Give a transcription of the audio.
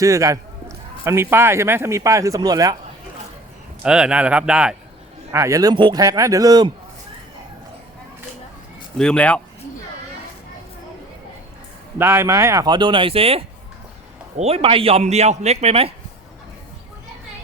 ชื่อกัน มันมีป้ายใช่ไหมถ้ามีป้ายคือสำรวจแล้ว เออนั่นแหละครับได้ อย่าลืมผูกแท็กนะ เดี๋ยวลืม ลืมแล้ว ได้ไหมอ่ะขอดูหน่อยสิ โอ้ยใบหย่อมเดียวเล็กไปไหม